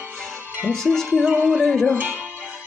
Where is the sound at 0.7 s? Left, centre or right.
Centre.